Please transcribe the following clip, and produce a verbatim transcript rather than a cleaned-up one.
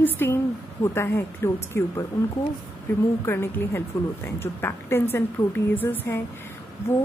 Stand होता है clothes के ऊपर, उनको रिमूव करने के लिए हेल्पफुल होते हैं। जो पैक्टिन्स एंड प्रोटीजेस हैं वो।